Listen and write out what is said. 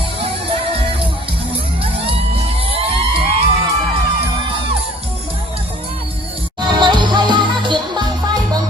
ไม่พญานาคจุดบั้งไฟบั้ง